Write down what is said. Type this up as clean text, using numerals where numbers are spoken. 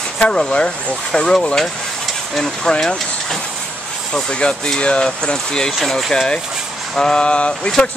Caroler, or Caroler, in France. Hope we got the pronunciation okay. We took